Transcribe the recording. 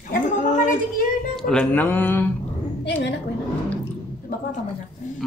Ya tuh bapak kan aja ieu. Leneng. Ya nggak enak enak. Bapak tambah banyak.